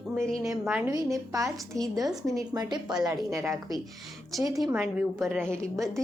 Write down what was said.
ઉમેરીને માંડવીને 5થી 10 મિનિટ માટે પલાળીને રાખવી, જેથી માંડવી ઉપર રહેલી બધી